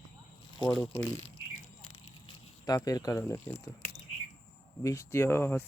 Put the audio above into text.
পড়ি তাপের কারণে কিন্তু বৃষ্টিও হচ্ছে।